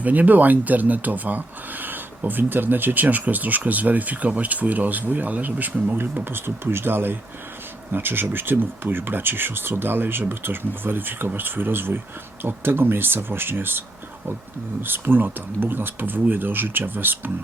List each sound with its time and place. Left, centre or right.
0.0 s speech: right